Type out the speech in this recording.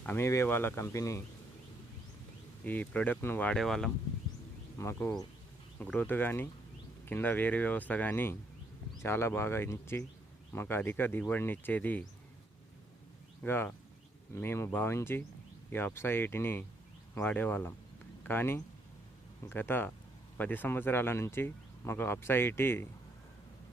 అమీవే వాళ్ళ కంపెనీ ఈ ప్రోడక్ట్ను వాడేవాళ్ళం. మాకు గ్రోత్ కానీ కింద వేరు వ్యవస్థ కానీ చాలా బాగా ఇచ్చి మాకు అధిక దిగుబడిని ఇచ్చేదిగా మేము భావించి ఈ అప్సా 80ని వాడేవాళ్ళం. కానీ గత 10 సంవత్సరాల నుంచి మాకు అప్సా 80.